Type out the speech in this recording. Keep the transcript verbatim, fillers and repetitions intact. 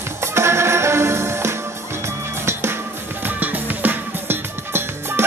(no speech)